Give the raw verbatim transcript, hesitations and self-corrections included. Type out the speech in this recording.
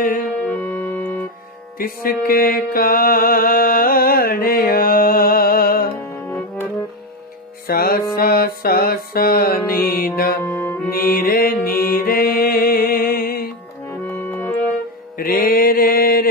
तिसके काढ़िया। सा सा सा सा नी दा नी रे नी रे रे रे।